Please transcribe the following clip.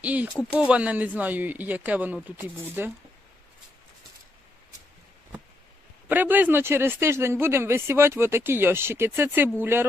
І куповане, не знаю, яке воно тут і буде. Приблизно через тиждень будемо висівати в отакі ящики. Це цибуля.